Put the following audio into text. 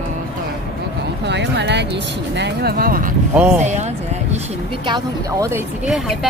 導遊哥哥講，佢話因為咧以前咧，因為娃娃四嗰陣時咧，以前啲交通，我哋自己喺。